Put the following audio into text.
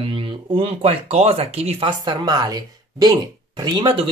un qualcosa che vi fa star male, bene, prima dovete